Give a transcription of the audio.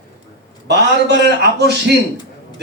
বারবারের আপোষহীন।